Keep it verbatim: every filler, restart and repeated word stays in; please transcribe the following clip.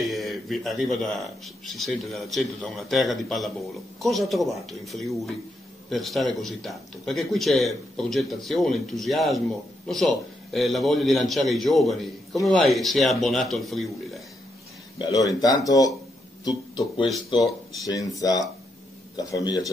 Arriva da, si sente dall'accento, da una terra di pallavolo. Cosa ha trovato in Friuli per stare così tanto? Perché qui c'è progettazione, entusiasmo, non so, eh, la voglia di lanciare i giovani. Come mai si è abbonato al Friuli lei? Beh, allora intanto tutto questo senza la famiglia.